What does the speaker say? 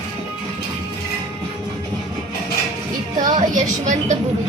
इथं यशवंत बुरुज.